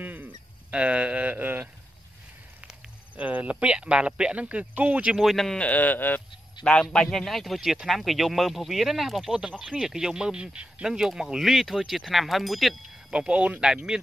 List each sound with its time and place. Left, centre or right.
0.0 s a sound: right
0.7 s speech: right
3.2 s speech: right
5.1 s speech: centre
5.6 s speech: left
6.8 s speech: centre
13.1 s speech: right